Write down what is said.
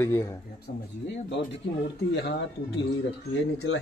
ये है। आप समझिए, बौद्ध की मूर्ति यहाँ टूटी हुई रखी है, निचला।